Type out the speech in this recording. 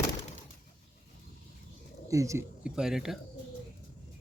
এই যে এই পায়রাটা।